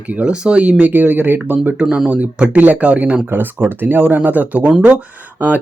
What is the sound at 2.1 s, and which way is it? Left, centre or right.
Speech, right.